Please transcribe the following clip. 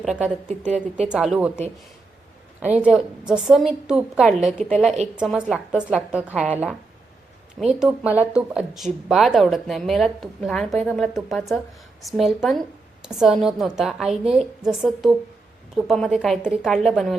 प्रकार तिथे तिथे चालू होते. आणि जसं मी तूप काढलं की त्याला एक चमच लागतंच लागतं खायला. मला तूप अजिबात आवडत नाही. मला तूप लहानपणी तर मला तुपाचं स्मेल पण सहन होत नव्हता. आईने जसं तुपामध्ये काहीतरी काढलं बनवायला.